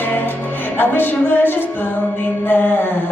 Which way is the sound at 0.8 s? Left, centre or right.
Left.